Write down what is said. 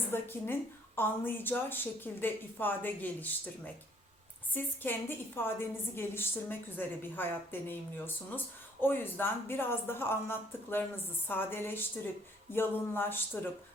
Karşınızdakinin anlayacağı şekilde ifade geliştirmek. Siz kendi ifadenizi geliştirmek üzere bir hayat deneyimliyorsunuz. O yüzden biraz daha anlattıklarınızı sadeleştirip, yalınlaştırıp,